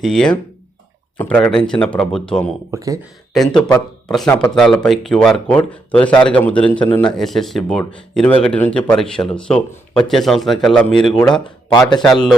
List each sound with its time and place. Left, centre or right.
0.0 s speech: centre
2.7 s speech: centre
3.3 s speech: centre
11.4 s speech: centre